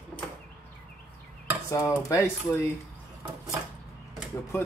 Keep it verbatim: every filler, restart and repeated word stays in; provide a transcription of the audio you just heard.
So basically, you'll put